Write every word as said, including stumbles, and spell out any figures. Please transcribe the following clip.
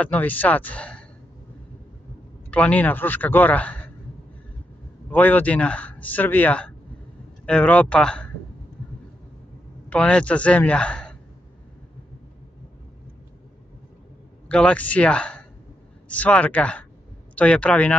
Novi Sad, planina Fruška Gora, Vojvodina, Srbija, Evropa, planeta Zemlja, galaksija Svarga, to je pravi naziv.